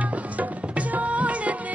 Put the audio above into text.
छोड़।